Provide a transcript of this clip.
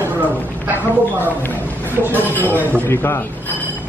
딱 한 번만 하면. 고기가.